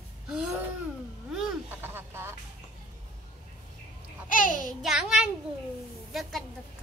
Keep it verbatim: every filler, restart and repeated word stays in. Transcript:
Kakak-kakak. Eh, jangan dekat-dekat.